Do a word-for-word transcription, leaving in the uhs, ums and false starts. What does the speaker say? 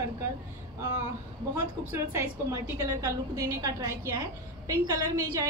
कर बहुत खूबसूरत सा इसको मल्टी कलर का लुक देने का ट्राई किया है। पिंक कलर में जाए।